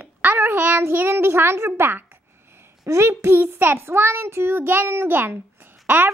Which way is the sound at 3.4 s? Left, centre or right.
Right.